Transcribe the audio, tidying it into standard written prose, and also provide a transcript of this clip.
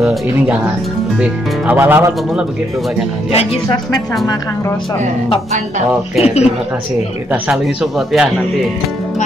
Ini jangan lebih awal-awal pemula begitu banyak ya. Ngaji sosmed sama Kang Roso. Top. Mantap. Oke, terima kasih. Kita saling support ya nanti.